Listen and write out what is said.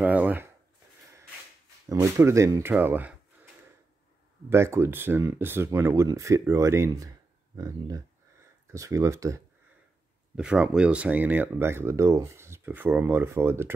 Trailer, and we put it in the trailer backwards, and this is when it wouldn't fit right in, and because we left the front wheels hanging out the back of the door. This is before I modified the